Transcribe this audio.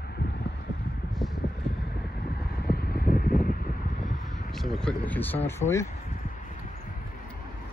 Just have a quick look inside for you.